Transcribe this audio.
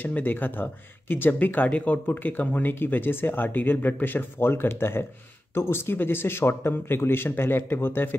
में देखा था कि जब भी कार्डियक आउटपुट के कम होने की वजह से arterial blood pressure fall करता है तो उसकी वजह से short term regulation पहले एक्टिव होता है, फिर।